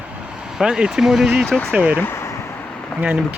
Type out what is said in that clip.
Ben etimolojiyi çok severim. Yani bu